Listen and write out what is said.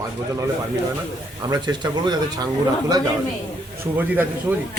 5 বছর নাহলে পারমিট হয় না। আমরা চেষ্টা করবো যাতে ছাঙ্গু নাথুলা যাওয়া যায়। শুভজিৎ আছে, শুভজিৎ।